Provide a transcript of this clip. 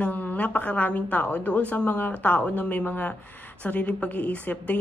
Ng napakaraming tao, doon sa mga tao na may mga sariling pag-iisip, they